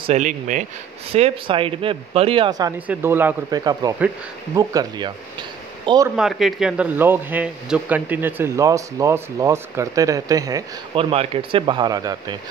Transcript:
Selling में safe side में बड़ी आसानी से 2 लाख रुपए का प्रॉफिट बुक कर लिया। और मार्केट के अंदर लोग हैं जो continuously loss loss loss करते रहते हैं और मार्केट से बाहर आ जाते हैं।